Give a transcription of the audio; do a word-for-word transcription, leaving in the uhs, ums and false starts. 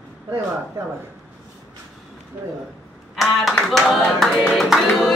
अरे वाह, क्या बात है, अरे वाह। Happy birthday to.